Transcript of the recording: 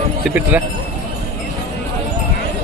తిప్పిట్రా.